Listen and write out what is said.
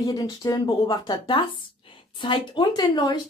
Hier den stillen Beobachter, das zeigt und den Leuchtturm.